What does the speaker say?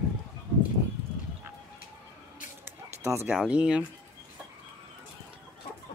Aqui estão as galinhas.